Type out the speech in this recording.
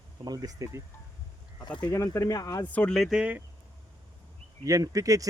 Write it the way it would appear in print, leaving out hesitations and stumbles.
तुम्हाला दिसते ती. आता त्याच्यानंतर मी आज सोडले ते NPKचे.